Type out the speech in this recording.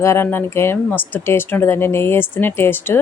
బగారన్నానికి మస్తు టేస్ట్ ఉంటుందండి, నెయ్యి వేస్తేనే టేస్ట్.